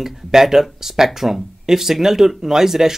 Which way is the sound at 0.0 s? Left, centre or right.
Centre.